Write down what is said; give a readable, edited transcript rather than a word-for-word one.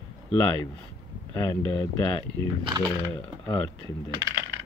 Live, and that is earth in there.